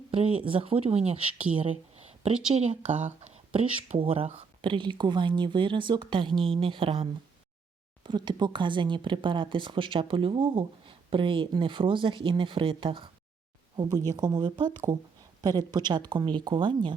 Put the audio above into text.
При захворюваннях шкіри, при чиряках, при шпорах, при лікуванні виразок та гнійних ран. Протипоказані препарати з хвоща польового при нефрозах і нефритах. У будь-якому випадку перед початком лікування.